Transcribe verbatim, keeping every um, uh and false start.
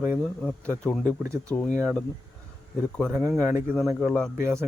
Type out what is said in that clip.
പറയുന്നു, ചുണ്ടി പിടിച്ച് തൂങ്ങിയാടുന്നു, ഒരു കുരങ്ങൻ കാണിക്കുന്നതിനൊക്കെയുള്ള അഭ്യാസം.